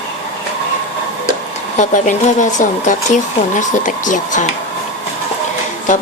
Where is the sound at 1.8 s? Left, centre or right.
Left.